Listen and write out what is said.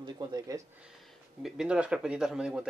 Me doy cuenta de qué es. Viendo las carpetitas no me doy cuenta.